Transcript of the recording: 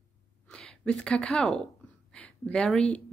With cacao. Very,